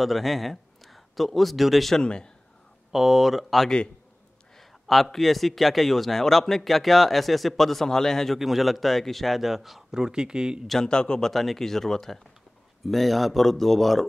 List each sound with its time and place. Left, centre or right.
0.0 s speech: centre
2.0 s speech: centre
2.9 s speech: centre
8.4 s speech: centre
9.9 s speech: centre
10.7 s speech: centre